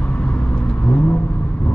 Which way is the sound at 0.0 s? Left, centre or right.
Left.